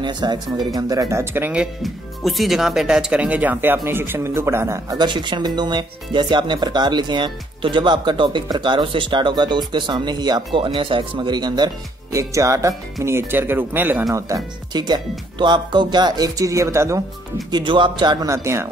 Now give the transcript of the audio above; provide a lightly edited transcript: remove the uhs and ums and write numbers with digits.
सहायक सामग्री के अंदर अटैच करेंगे, उसी जगह पे अटैच करेंगे जहां पे आपने शिक्षण बिंदु पढ़ाना है। अगर शिक्षण बिंदु में जैसे आपने प्रकार लिखे हैं तो जब आपका टॉपिक प्रकारों से स्टार्ट होगा तो उसके सामने ही आपको अन्य सहायक सामग्री के अंदर एक चार्ट मिनिएचर के रूप में लगाना होता है। ठीक है, तो आपको क्या एक चीज ये बता दूं कि जो आप चार्ट बनाते हैं।